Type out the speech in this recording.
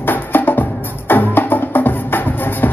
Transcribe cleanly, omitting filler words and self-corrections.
(no speech)